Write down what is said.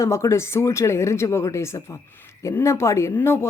மக்களுடைய சூழ்ச்சிகளை எரிஞ்சு போகட்டும் ஏசப்பா. என்ன பாடு என்ன.